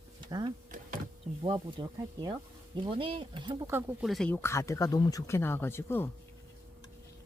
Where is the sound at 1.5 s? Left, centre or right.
Centre.